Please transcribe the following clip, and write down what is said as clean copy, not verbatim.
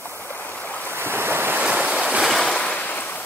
(no speech)